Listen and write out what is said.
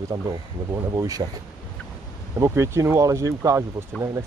By tam byl, nebo lišek. Nebo květinu, ale že ji ukážu prostě, ne, nechci.